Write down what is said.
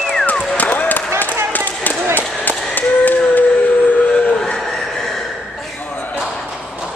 What?